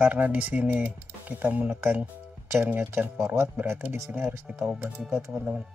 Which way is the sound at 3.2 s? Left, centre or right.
Right.